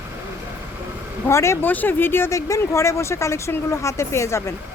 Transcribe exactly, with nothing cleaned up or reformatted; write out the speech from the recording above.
ঘরে বসে ভিডিও দেখবেন, ঘরে বসে কালেকশনগুলো হাতে পেয়ে যাবেন।